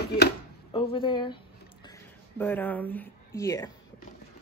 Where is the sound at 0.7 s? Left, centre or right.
Centre.